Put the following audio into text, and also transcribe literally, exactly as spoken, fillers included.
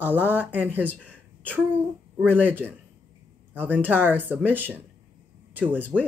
Allah and His true religion of entire submission to His will.